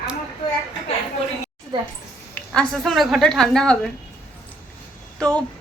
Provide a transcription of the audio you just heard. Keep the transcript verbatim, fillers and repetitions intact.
আস্তে আস্তে আমরা ঘরটা ঠান্ডা হবে। তো।